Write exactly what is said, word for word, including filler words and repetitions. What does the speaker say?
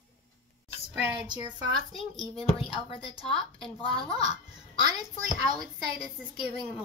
Spread your frosting evenly over the top and voila. Honestly, I would say this is giving more.